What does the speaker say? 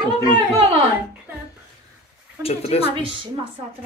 Dobro je, bolan. Pa nije, ima više, ima sat.